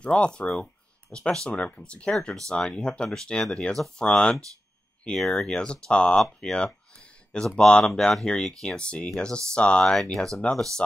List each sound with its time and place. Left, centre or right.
0.0 s speech: centre